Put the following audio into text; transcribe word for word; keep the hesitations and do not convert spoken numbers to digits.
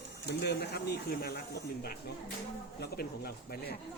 เหมือนเดิมนะครับ นี่คืนมาละลบหนึ่งบาทเนาะ เราก็เป็นของเราใบแรก